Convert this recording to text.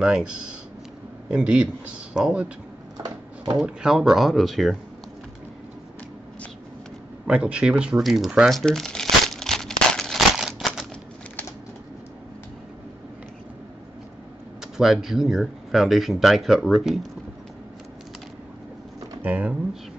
Nice. Indeed. Solid, solid caliber autos here. Michael Chavis, rookie refractor. Vlad Jr., Foundation die cut rookie. And